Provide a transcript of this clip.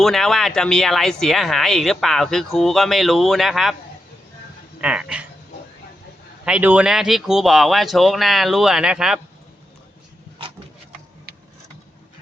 นะว่าจะมีอะไรเสียหายอีกหรือเปล่าคือครูก็ไม่รู้นะครับ ให้ดูนะที่ครูบอกว่าโช้คหน้ารั่วนะครับ